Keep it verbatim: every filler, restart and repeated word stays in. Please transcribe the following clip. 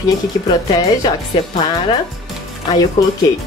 Aqui que protege, ó, que separa. Aí eu coloquei.